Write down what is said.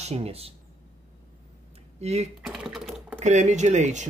E creme de leite.